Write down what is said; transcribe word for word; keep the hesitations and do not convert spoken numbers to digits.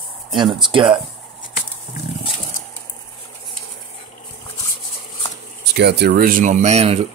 And it's got it's got the original man,